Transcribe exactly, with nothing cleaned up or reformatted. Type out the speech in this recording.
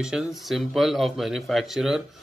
Simple of manufacturer.